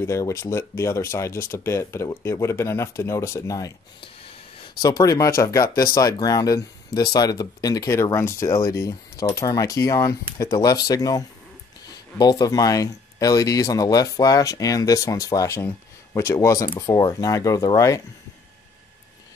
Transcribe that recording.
There, which lit the other side just a bit, but it would have been enough to notice at night. So pretty much I've got this side grounded, this side of the indicator runs to LED. So I'll turn my key on, hit the left signal, both of my LEDs on the left flash and this one's flashing, which it wasn't before. Now I go to the right.